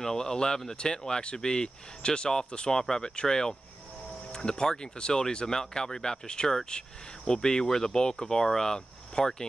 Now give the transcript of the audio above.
11. The tent will actually be just off the Swamp Rabbit Trail. The parking facilities of Mount Calvary Baptist Church will be where the bulk of our parking.